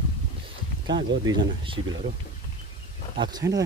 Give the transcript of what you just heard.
कहाँ गयो दुईजना सिभिलहरू? आएको छैन।